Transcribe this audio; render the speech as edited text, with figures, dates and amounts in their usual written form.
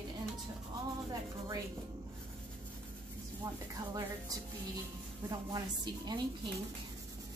Into all that grading. Because we want the color to be, we don't want to see any pink.